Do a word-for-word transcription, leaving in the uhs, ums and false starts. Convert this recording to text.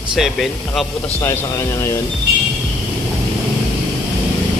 Seven, nakabutas tayo sa kanya ngayon.